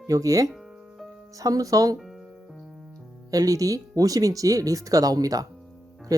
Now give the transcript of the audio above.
여기에 삼성 LED 50인치 리스트가 나옵니다.